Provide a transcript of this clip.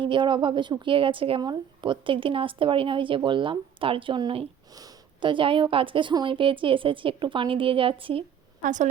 দেওয়ার অভাবে শুকিয়ে গেছে কেমন। প্রত্যেক দিন আসতে পারি না, ওই যে বললাম, তার জন্যই। তো যাই হোক, আজকে সময় পেয়েছি, এসেছি, একটু পানি দিয়ে যাচ্ছি। আসলে।